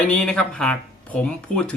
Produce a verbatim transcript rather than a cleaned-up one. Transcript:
นี้นะครับหากผมพูดถึง